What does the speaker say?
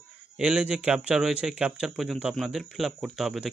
এলে যে ক্যাপচা রয়েছে, ক্যাপচার পর্যন্ত আপনাদের ফিল আপ করতে হবে। তো।